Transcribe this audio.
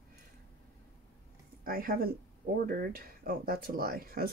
I haven't ordered, oh, that's a lie. I was